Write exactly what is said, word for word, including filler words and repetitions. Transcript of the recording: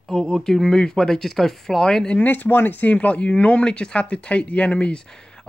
or, or do moves where they just go flying. In this one, it seems like you normally just have to take the enemies.